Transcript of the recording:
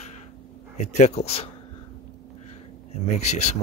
It tickles. It makes you smile.